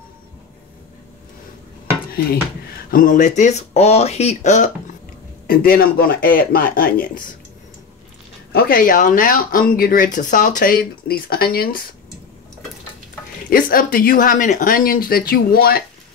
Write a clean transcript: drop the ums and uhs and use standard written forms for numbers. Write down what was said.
Okay, I'm going to let this all heat up, and then I'm going to add my onions. Okay, you all, now I'm getting ready to saute these onions. It's up to you how many onions that you want.